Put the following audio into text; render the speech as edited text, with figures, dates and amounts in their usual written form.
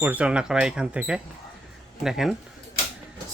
পরিচালনা করা এখান থেকে। দেখেন।